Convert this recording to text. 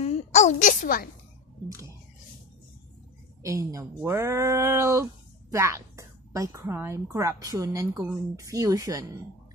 Oh, this one. Okay. In a world plagued by crime, corruption, and confusion.